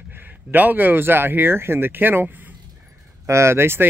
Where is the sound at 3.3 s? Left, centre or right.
Right.